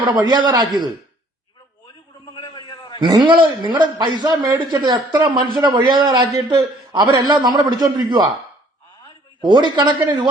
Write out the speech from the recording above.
ഇവിടെ വഴിയാധാരാക്കിയത്? നിങ്ങളുടെ പൈസ മേടിച്ചിട്ട് എത്ര മനുഷ്യരെ വഴിയാധാരാക്കിയിട്ട് അവരെല്ലാം നമ്മളെ പിടിച്ചോണ്ടിരിക്കുക. കോടിക്കണക്കിന് രൂപ.